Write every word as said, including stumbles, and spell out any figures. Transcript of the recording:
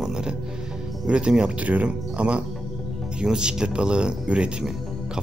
Onları. Üretim yaptırıyorum ama Yunus çiklet balığı üretimi.